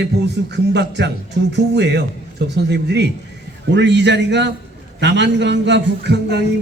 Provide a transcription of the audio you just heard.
보수 금박장 두 부부예요. 저 선생님들이 오늘 이 자리가 남한강과 북한강이.